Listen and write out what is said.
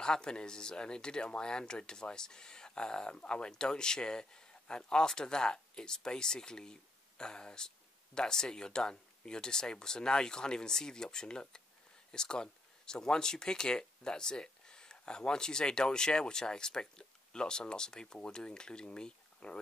Happen is, and it did it on my Android device, I went don't share, and after that it's basically that's it, you're done, you're disabled. So now you can't even see the option. Look, it's gone. So once you pick it, that's it. Once you say don't share, which I expect lots and lots of people will do, including me, I don't